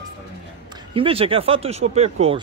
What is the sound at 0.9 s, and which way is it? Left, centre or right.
Speech, centre.